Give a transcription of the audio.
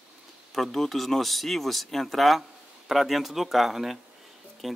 Produtos nocivos entrar para dentro do carro, né? Quem